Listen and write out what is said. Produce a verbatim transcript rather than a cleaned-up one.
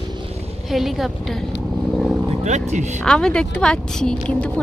Helicopter দেখতে পাচ্ছিস? আমি দেখতে পাচ্ছি, কিন্তু।